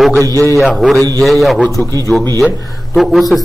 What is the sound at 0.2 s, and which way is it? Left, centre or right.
Speech, right.